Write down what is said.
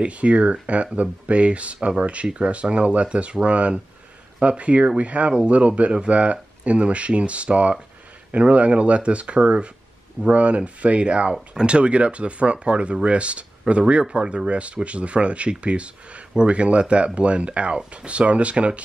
Here at the base of our cheekrest, I'm going to let this run up here. We have a little bit of that in the machine stock, and really I'm going to let this curve run and fade out until we get up to the front part of the wrist, or the rear part of the wrist, which is the front of the cheek piece, where we can let that blend out. So I'm just going to